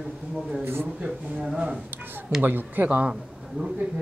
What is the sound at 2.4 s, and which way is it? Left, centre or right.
Speech, right.